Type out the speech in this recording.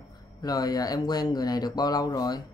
Rồi em quen người này được bao lâu rồi?